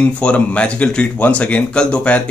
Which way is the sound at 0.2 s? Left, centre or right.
Centre.